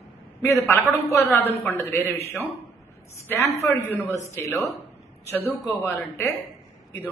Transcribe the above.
మీద పలకడం కూడా రాదనుకోండి, అది వేరే విషయం. స్టాన్ఫర్డ్ యూనివర్సిటీలో చదువుకోవాలంటే ఇది.